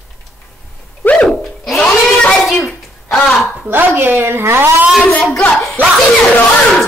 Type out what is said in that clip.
Woo! It's only because you, Logan has got.